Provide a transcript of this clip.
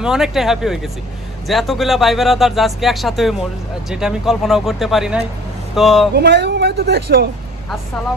আমি অনেকটাই হ্যাপি হয়ে গেছি যে এতগুলা ভাই বেড়াদার আজকে একসাথে যেটা আমি কল্পনাও করতে পারি নাই। তো ঘুমাই ঘুমাই তো দেখছো। আসসালাম।